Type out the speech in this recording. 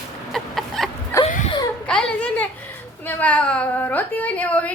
કાલે છે ને મેં રોતી હોય ને એવો.